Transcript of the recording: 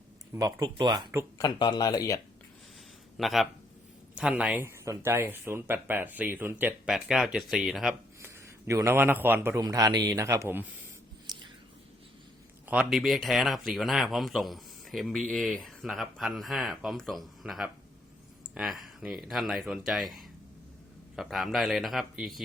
บอกทุกตัวทุกขั้นตอนรายละเอียด นะครับ ท่านไหนสนใจ 0884078974 นะครับ อยู่นวนครปทุมธานีนะครับผม คอร์ส DBX แท้นะครับ4,500พร้อมส่ง MBA นะครับ1,500พร้อมส่งนะครับ นี่ท่านไหนสนใจ สอบถามได้เลยนะครับ EQ.